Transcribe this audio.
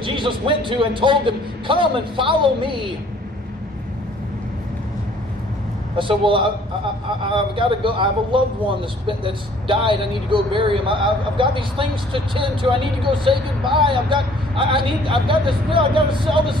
Jesus went to and told them, come and follow me. I said, well, I've got to go. I have a loved one that's died. I need to go bury him. I've got these things to tend to. I need to go say goodbye. I've got this bill. I've got to sell this.